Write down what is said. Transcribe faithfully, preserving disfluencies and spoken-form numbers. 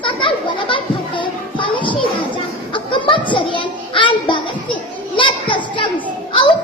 Sardar Vallabhbhai Patel, Pazhassi Raja, Akkamma Cherian and Bhagat Singh led the struggles. Our